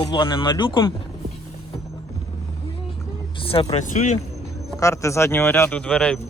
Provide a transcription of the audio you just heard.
Обладнана люком. Все працює. Карти заднього ряду дверей.